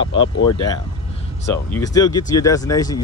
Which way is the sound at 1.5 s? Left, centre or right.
Centre.